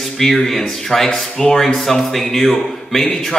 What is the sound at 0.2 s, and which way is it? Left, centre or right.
Speech, centre.